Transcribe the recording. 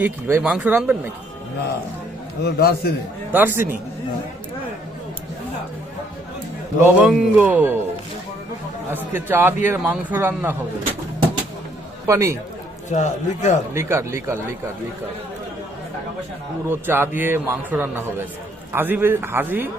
এ কি ভাই, মাংস রানবেন নাকি? না, হলো দারচিনি। দারচিনি, লবঙ্গ। আজকে চা দিয়ে মাংস রান্না হবে। পানি। চা, liquor. Liquor, liquor, liquor, liquor. পুরো চা দিয়ে মাংস রান্না হবে আজকে। হাজি হাজি।